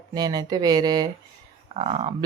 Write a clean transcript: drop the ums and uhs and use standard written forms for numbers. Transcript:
నేనైతే వేరే.